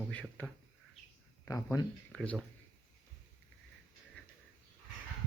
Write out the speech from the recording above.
बघू शकता. तर आपण इकडे जाऊ.